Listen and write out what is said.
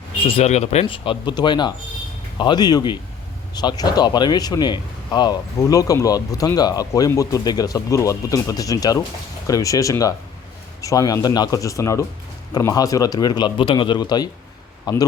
చూశారు కదా ఫ్రెండ్స్, అద్భుతమైన ఆదియోగి సాక్షాత్తు ఆ పరమేశ్వరుని ఆ భూలోకంలో అద్భుతంగా ఆ కోయంబత్తూరు దగ్గర సద్గురు అద్భుతంగా ప్రతిష్ఠించారు. ఇక్కడ విశేషంగా స్వామి అందరినీ ఆకర్షిస్తున్నాడు. ఇక్కడ మహాశివరాత్రి వేడుకలు అద్భుతంగా జరుగుతాయి. అందరూ.